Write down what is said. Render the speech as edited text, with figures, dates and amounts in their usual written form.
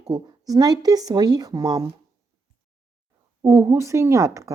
Знайти своїх мам. У гусенятка.